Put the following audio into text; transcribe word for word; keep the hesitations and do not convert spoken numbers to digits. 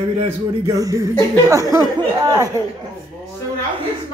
Maybe that's what he gonna do to you. Right. Shoot, I wish.